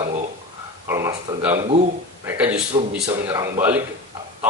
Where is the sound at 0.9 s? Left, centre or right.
Centre.